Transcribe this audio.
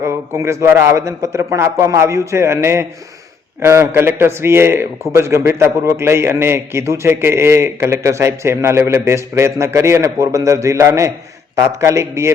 કોંગ્રેસ દ્વારા આવેદનપત્ર પણ આપવામાં આવ્યું છે અને કલેક્ટરશ્રીએ ખૂબ જ ગંભીરતાપૂર્વક લઈ અને કીધું છે કે એ કલેક્ટર સાહેબ છે એમના લેવલે બેસ્ટ પ્રયત્ન કરી અને પોરબંદર જિલ્લાને તાત્કાલિક ડીએ.